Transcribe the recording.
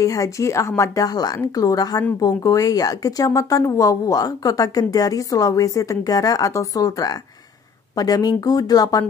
Haji Ahmad Dahlan, Kelurahan Bonggoeya, Kecamatan Wawua, Kota Kendari, Sulawesi Tenggara atau Sultra, pada Minggu 18